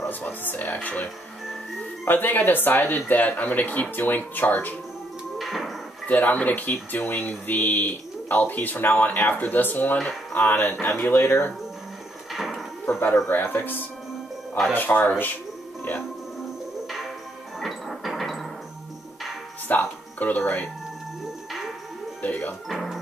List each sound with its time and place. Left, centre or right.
0.4 s music: left
0.7 s speech: left
2.0 s speech: left
5.4 s a sound: centre
6.0 s speech: left
12.3 s a sound: centre
13.3 s speech: left
17.6 s music: centre
19.7 s speech: left
21.5 s music: centre
22.2 s speech: left
22.7 s speech: centre